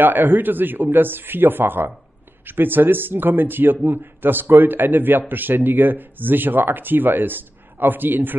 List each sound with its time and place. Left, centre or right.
0.0 s speech: right